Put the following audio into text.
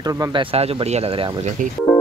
Petrol pump ऐसा है जो बढ़िया लग रहा है मुझे, ठीक।